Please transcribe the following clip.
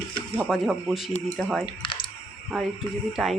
ঝপাঝপ বসিয়ে দিতে হয়। আর একটু যদি টাইম।